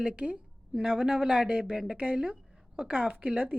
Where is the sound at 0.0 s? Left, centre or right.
Right.